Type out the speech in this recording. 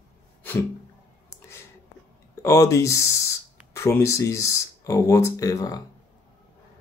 All these promises or whatever.